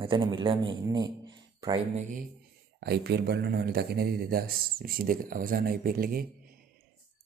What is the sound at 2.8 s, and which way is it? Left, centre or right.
Speech, right.